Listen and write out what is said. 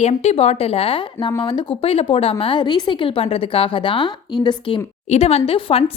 Empty பாட்டிலை நம்ம வந்து குப்பையில் போடாமல் ரீசைக்கிள் பண்ணுறதுக்காக தான் இந்த ஸ்கீம். இதை வந்து ஃபண்ட்.